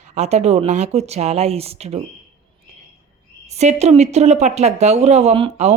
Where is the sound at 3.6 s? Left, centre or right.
Right.